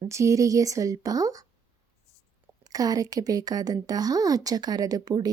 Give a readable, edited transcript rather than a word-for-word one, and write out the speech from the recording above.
ಜೀರಿಗೆ ಸ್ವಲ್ಪ, ಖಾರಕ್ಕೆ ಬೇಕಾದಂತಹ ಅಚ್ಚ ಖಾರದ ಪುಡಿ.